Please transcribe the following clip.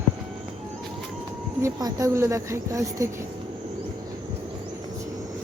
যে পাতাগুলো দেখায় গাছ থেকে।